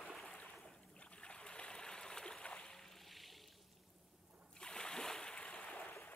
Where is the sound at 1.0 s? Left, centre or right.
Left.